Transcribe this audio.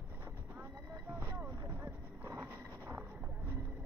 No.